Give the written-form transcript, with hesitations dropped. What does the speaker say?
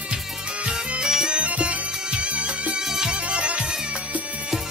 (no speech)